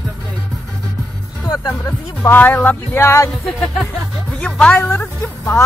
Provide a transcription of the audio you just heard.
Что там, разъебайло, блядь. Въебайло, разъебайло.